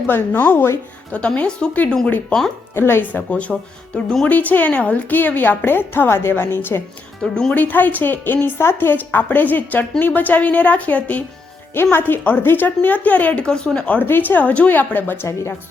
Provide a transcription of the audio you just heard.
ન હોય તો તમે સૂકી ડુંગળી પણ લઈ શકો છો. તો ડુંગળી છે એને હલકી એવી આપણે થવા દેવાની છે. તો ડુંગળી થાય છે એની સાથે જ આપણે જે ચટણી બચાવીને રાખી હતી એમાંથી અડધી ચટણી અત્યારે એડ કરશું અને અડધી છે હજુય આપણે બચાવી રાખશું.